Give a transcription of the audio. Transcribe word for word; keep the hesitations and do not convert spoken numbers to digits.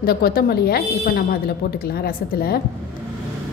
இந்த கொத்தமல்லியை இப்போ நம்ம அதில் போட்டுக்கலாம் ரசத்தில்.